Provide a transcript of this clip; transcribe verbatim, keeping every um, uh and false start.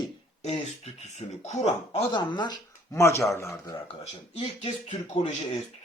Enstitüsü'nü kuran adamlar Macarlardır arkadaşlar. İlk kez Türkoloji Enstitüsü.